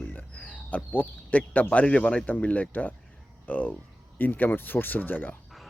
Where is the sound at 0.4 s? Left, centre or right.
Left.